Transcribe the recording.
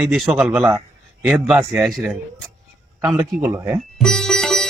দিয়ে সকালবেলা এত বাসে আইসি রে, কামটা কি করলো? হ্যাঁ।